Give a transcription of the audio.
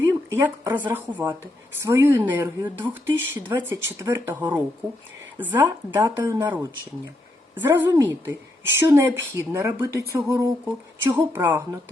Як розрахувати свою енергію 2024 року за датою народження, зрозуміти, що необхідно робити цього року, чого прагнути.